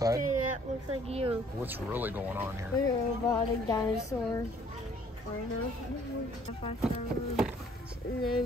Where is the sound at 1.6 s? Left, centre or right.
Centre.